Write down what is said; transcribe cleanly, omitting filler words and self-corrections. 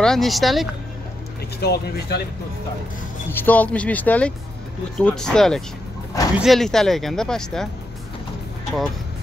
Nechtalik? Ikkita 65 talik, bitta 30 talik. Ikkita 65 talik, bitta 30 talik. 150 talik ekanda pashta. Xo'p.